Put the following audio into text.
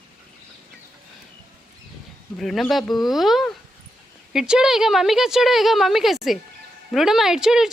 Bruno బాబు, ఇటు చూడు, ఇక మమ్మీ కేసి చూడు, ఇక మమ్మీ కేసి. బ్రూనమ్మా, ఇటు చూడు, ఇటు.